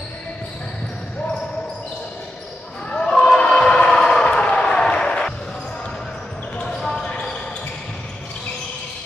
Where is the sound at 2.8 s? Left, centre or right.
Left.